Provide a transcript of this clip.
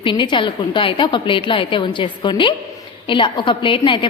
పిండి చల్లుకుంటూ అయితే ఒక ప్లేట్లో అయితే ఉంచేసుకోండి. ఇలా ఒక ప్లేట్ని అయితే